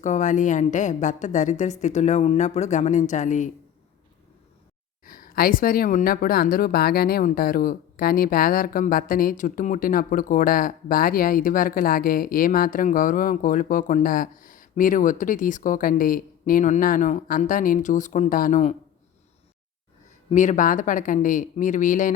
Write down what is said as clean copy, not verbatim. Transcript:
తెలుసుకోవాలి అంటే భర్త దరిద్ర స్థితిలో ఉన్నప్పుడు గమనించాలి. ఐశ్వర్యం ఉన్నప్పుడు అందరూ బాగానే ఉంటారు. కానీ పేదరికం భర్తని చుట్టుముట్టినప్పుడు కూడా భార్య ఇదివరకులాగే ఏమాత్రం గౌరవం కోల్పోకుండా మీరు ఒత్తిడి తీసుకోకండి, నేనున్నాను, అంతా నేను చూసుకుంటాను. మీరు బాధపడకండి, మీరు వీలైన.